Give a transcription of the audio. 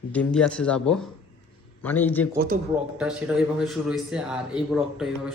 ডিম দিয়ে আছে যাব। মানে এই যে গত ব্লগটা সেটা এইভাবে শুরু হয়েছে, আর এই ব্লগটা এইভাবে।